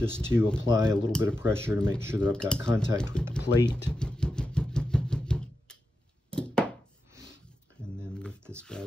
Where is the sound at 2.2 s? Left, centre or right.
Centre.